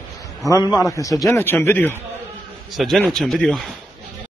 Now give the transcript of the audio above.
حرام المعركة. سجلنا كم فيديو، سجلنا كم فيديو.